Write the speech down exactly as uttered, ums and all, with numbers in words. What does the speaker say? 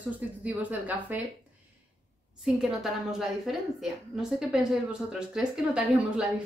Sustitutivos del café sin que notáramos la diferencia. No sé qué pensáis vosotros, ¿crees que notaríamos la diferencia?